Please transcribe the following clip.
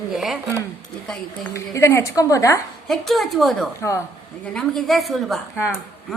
ಹಿಂಗೆ ಈ ಕೈ ಹಿಂಗೆ. ಇದನ್ನ ಹೆಚ್ಕೊಬೋದಾ? ಹೆಚ್ಚು ಹಚ್ಬೋದು. ಇದು ನಮಗಿದೇ ಸುಲಭ.